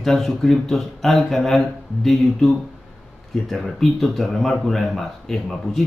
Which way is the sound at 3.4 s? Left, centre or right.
Centre.